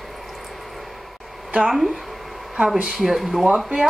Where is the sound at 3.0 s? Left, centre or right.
Centre.